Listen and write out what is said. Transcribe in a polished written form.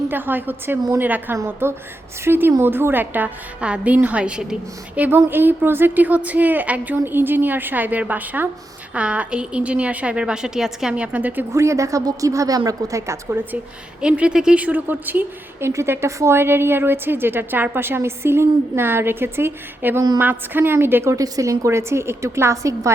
হয় হচ্ছে মনে রাখার মতো স্মৃতি মধুর একটা দিন হয় সেটি। এবং এই প্রজেক্টটি হচ্ছে একজন ইঞ্জিনিয়ার সাহেবের বাসা। এই ইঞ্জিনিয়ার সাহেবের বাসাটি আজকে আমি আপনাদেরকে ঘুরিয়ে দেখাবো কিভাবে আমরা কোথায় কাজ করেছি। এন্ট্রি থেকেই শুরু করছি। এন্ট্রিতে একটা ফয়ার এরিয়া রয়েছে, যেটার চারপাশে আমি সিলিং রেখেছি এবং মাঝখানে আমি ডেকোরেটিভ সিলিং করেছি, একটু ক্লাসিক।